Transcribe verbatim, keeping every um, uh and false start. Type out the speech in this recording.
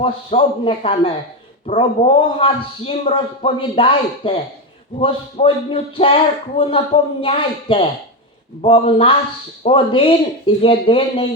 Пособниками, про Бога всім розповідайте, Господню церкву наповняйте, бо в нас один єдиний.